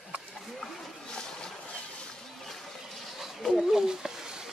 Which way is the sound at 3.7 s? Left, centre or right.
Centre.